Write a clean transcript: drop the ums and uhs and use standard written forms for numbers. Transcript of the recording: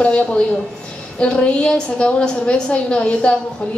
Había podido. Él reía y sacaba una cerveza y una galleta de ajonjolí.